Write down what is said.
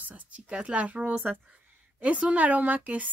Chicas, las rosas. Es un aroma que